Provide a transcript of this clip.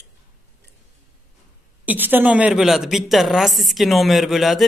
Ikkita nomer bo'ladi. Bitta российский nomer bo'ladi.